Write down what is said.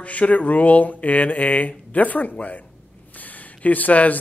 Should it rule in a different way? He says